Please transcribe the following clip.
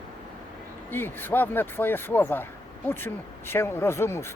I sławne Twoje słowa, uczym się rozumu.